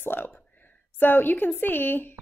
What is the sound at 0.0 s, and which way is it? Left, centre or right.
Speech, left.